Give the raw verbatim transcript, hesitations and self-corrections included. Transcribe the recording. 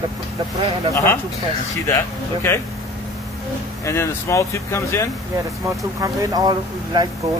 The, the press and the Uh-huh. tube press. I see that. Okay. And then the small tube comes in. Yeah, the small tube come in, all like go.